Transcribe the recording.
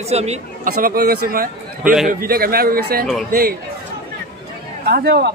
আমি পাছৰ পৰা কৈ গৈছো মই, ভিডিঅ' কেমেৰা কৰি গৈছে দেই।